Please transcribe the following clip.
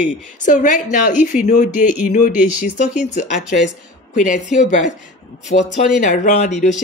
So right now, if you know day, you know day. She's talking to actress Queeneth Hilbert for turning around, you know,